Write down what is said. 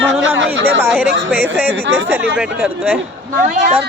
म्हणून आम्ही इथे बाहेर एक स्पेस आहे, तिथे सेलिब्रेट करतोय. तर.